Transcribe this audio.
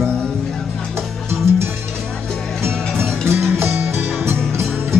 Right.